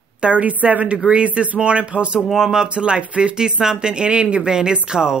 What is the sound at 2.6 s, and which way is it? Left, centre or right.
Speech, right.